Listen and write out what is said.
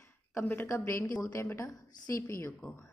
Computer का brain बोलते हैं बेटा CPU को।